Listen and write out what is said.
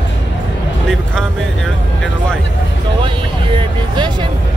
Leave a comment and a like. So what, you're a musician?